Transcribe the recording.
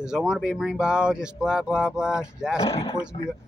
I want to be a marine biologist, blah, blah, blah. She's asking me, quizzing me.